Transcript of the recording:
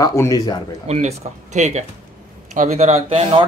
19,000 रुपए का। 19 का, ठीक है। अब इधर आते हैं। नॉर्ड।